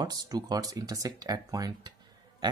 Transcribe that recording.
Two chords intersect at point.